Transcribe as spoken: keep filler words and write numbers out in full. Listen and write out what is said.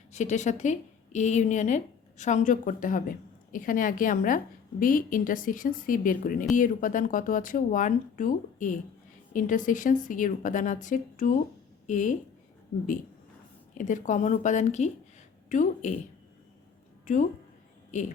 সেটার সাথে এ ইউনিয়নের সংযোগ করতে হবে। এখানে আগে আমরা B intersection C বের করে নিই। বি এর উপাদান কত আছে? One two A. Intersection C এর উপাদান আছে two A B. এদের কমন উপাদান কি? Two A, two A.